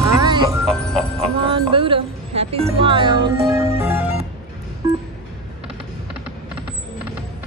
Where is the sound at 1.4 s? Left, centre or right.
Centre.